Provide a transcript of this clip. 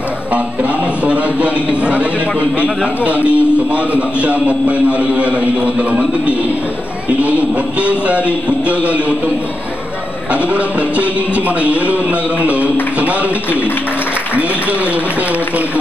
ఆ గ్రామ స్వరాజ్యానికి సరైనటువంటి అర్థాన్ని సుమారు 1,34,500 మందికి ఈరోజు ఒకేసారి ఉద్యోగాలు ఇవ్వటం, అది కూడా ప్రత్యేకించి మన ఏలూరు నగరంలో సుమారు నిరుద్యోగ యువత యువకులకు.